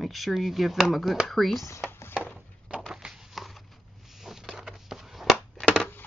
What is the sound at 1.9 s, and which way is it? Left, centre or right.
Music, left.